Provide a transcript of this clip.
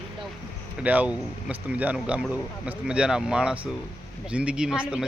એટલે આવું મસ્ત મજાનું ગામડું, મસ્ત મજાના માણસો, જિંદગી મસ્ત.